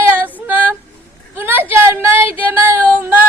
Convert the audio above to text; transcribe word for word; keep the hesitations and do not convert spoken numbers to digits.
Yazına. Buna gəlmək demək olmaz.